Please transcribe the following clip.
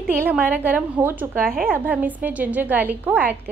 तेल हमारा गर्म हो चुका है। अब हम इसमें जिंजर गार्लिक को ऐड